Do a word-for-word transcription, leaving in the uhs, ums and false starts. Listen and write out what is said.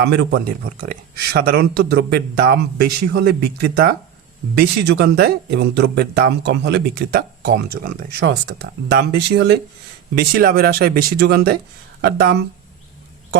দামের উপর নির্ভর করে। সাধারণত দ্রব্যের দাম বেশি হলে বিক্রেতা বেশি যোগান দেয় এবং দ্রব্যের দাম কম হলে বিক্রেতা কম যোগান দেয়। সহজ কথা, দাম বেশি হলে বেশি লাভের আশায় বেশি যোগান দেয়, আর দাম।